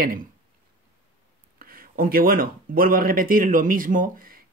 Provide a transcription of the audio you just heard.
Aunque bueno, vuelvo a repetir lo mismo.